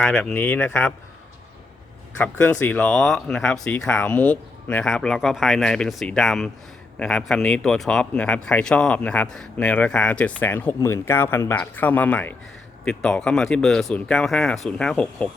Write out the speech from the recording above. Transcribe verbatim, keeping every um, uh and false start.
แบบนี้นะครับ ขับเครื่องสี่ล้อนะครับ สีขาวมุกนะครับ แล้วก็ภายในเป็นสีดำนะครับคันนี้ตัวท็อปนะครับ ใครชอบนะครับ ในราคา เจ็ดแสนหกหมื่นเก้าพัน บาทเข้ามาใหม่ ติดต่อเข้ามาที่เบอร์ ศูนย์ เก้า ห้า ศูนย์ ห้า หก หก